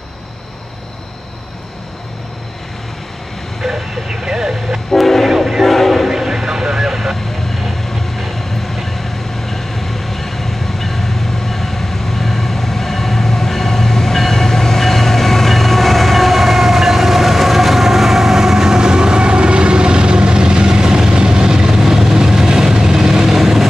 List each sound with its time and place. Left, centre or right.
3.6 s vehicle: centre
4.9 s train: centre
5.3 s vehicle: centre
6.0 s vehicle: centre
9.5 s train: centre